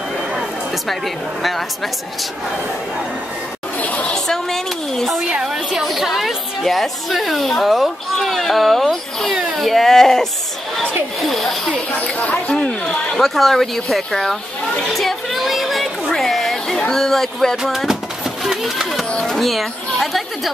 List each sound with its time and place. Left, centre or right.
0.8 s speech: centre
3.8 s chatter: left
4.1 s speech: centre
5.3 s a woman's voice: centre
12.0 s speech: left
13.2 s speech: centre
14.9 s a sound: centre
17.6 s a sound: centre
19.0 s speech: centre
19.3 s speech: centre